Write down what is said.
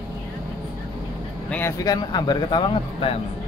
Neng Evi kan Ambar Ketawang ngetem.